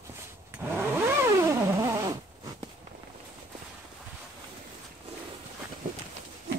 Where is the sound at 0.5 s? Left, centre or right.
Centre.